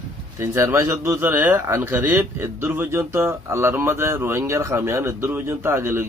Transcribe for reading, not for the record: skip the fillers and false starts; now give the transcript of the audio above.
3-4 macor bútore ankarib eddúr foijjonto Allar mazé Rohingyar ham yián eddúr foijjonto age loi.